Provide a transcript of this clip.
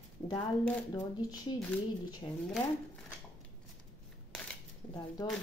Dal 12 di dicembre, dal 12.